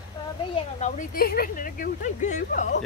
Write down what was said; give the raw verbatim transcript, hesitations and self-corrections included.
Bé Giang lần đầu đi tiên nên nó kêu thấy ghê quá.